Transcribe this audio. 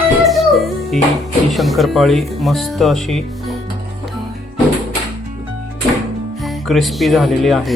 ही शंकरपाळी मस्त अशी क्रिस्पी झालेली आहे.